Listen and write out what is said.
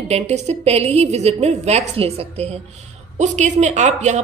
Dentist से पहली ही visit में वैक्स ले सकते हैं। उस केस में आप यहाँ